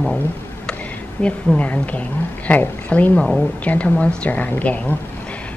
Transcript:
帽，呢一副眼鏡係 Solimo Gentle Monster 眼鏡。